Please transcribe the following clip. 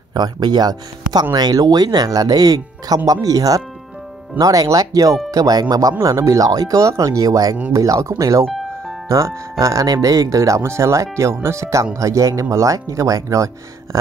Rồi bây giờ phần này lưu ý nè là để yên, không bấm gì hết. Nó đang load vô, các bạn mà bấm là nó bị lỗi, có rất là nhiều bạn bị lỗi khúc này luôn. Đó, anh em để yên tự động nó sẽ load vô, nó sẽ cần thời gian để mà load nha các bạn. Rồi.